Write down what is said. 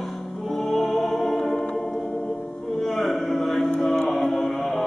Oh, bella innamorata.